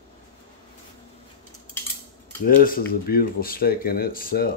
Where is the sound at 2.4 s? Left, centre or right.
Left.